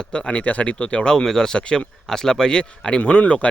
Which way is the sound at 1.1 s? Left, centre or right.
Centre.